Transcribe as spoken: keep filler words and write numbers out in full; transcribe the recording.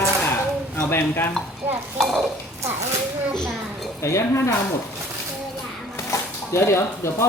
เอาแบ่งกัน อยากกินไก่ย่างห้าดาว ไก่ย่างห้าดาวหมด เดี๋ยวเดี๋ยวเดี๋ยวพ่อ